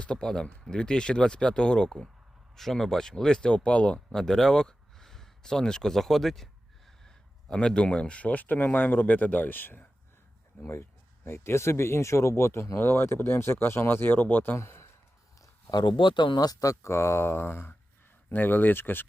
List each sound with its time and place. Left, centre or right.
0.0 s speech: centre
4.1 s a sound: centre
7.5 s speech: centre; by 9.8 s left
10.6 s speech: left
16.4 s speech: left
16.9 s speech: left